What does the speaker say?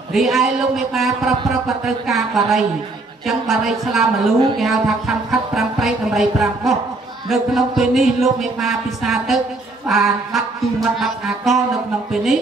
រីឯលោកមេបាប្រុសប្រុសក៏ត្រូវការបារី ចឹងបារីស្លាមលូគេហៅថាខំខិត5ព្រៃដំរី5បោះ។ នៅក្នុងពេលនេះលោកមេបាពិសាទៅបានបាត់ជូមាត់បាត់អាកនៅក្នុងពេលនេះ។